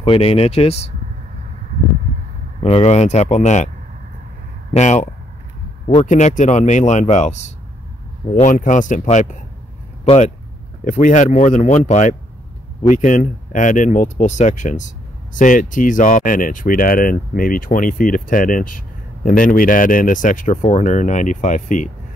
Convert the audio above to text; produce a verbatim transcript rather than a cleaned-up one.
point eight inches. I'm gonna go ahead and tap on that. Now, we're connected on mainline valves, one constant pipe, but if we had more than one pipe, we can add in multiple sections. Say it tees off ten inch, we'd add in maybe twenty feet of ten inch, and then we'd add in this extra four hundred ninety-five feet.